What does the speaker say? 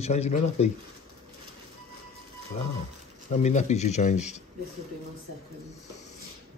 Changing a nappy. Wow. How many nappies you changed? This will be my second.